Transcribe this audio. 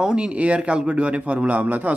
In air calculate गर्ने formula हामीलाई थाहा।